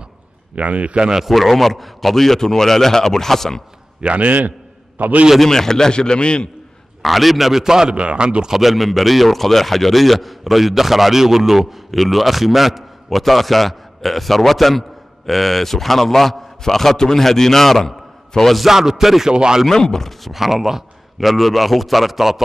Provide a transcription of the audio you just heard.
يعني كان يقول عمر: قضية ولا لها أبو الحسن. يعني إيه قضية دي ما يحلهاش الا مين؟ علي بن أبي طالب. عنده القضية المنبريه والقضية الحجريه. الراجل دخل عليه يقول له أخي مات وترك ثروة، سبحان الله، فاخذت منها دينارا، فوزع له التركة وهو على المنبر، سبحان الله. قال له يبقى أخوك ترك.